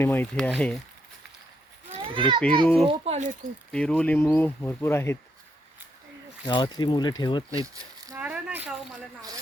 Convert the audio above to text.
मग इथे आहे. इकडे पेरू, झोप आले खूप. पेरू, लिंबू भरपूर आहेत. गावातली मुलं ठेवत नाहीत. नारळ नाही का हो मला नारळ?